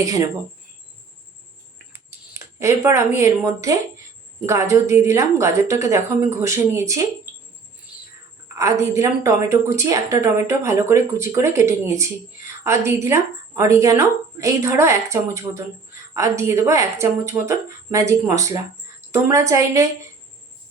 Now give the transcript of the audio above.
মেখে নেব। এরপর আমি এর মধ্যে গাজর দিয়ে দিলাম। গাজরটাকে দেখো আমি ঘষে নিয়েছি। আর দিয়ে দিলাম টমেটো কুচি, একটা টমেটো ভালো করে কুচি করে কেটে নিয়েছি। আর দিয়ে দিলাম অরিগ্যানো, এই ধরো 1 চামচ মতন। আর দিয়ে দেবো 1 চামচ মতন ম্যাজিক মশলা। তোমরা চাইলে।